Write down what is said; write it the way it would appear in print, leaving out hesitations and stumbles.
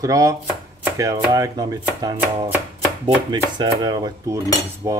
Kell vágni, amit utána a botmixerrel vagy turmixba.